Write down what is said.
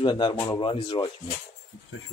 Və Nərimanov rayon İcra Hakimiyyəti.